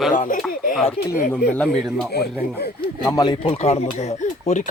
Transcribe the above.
ഇതാണ് കരിക്കിൽ നിന്നും വെള്ളം വീഴുന്ന ഒരു രംഗം. നമ്മൾ ഇപ്പോൾ കാണുന്നത് ഒരു.